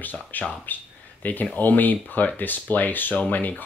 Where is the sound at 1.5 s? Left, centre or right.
Left.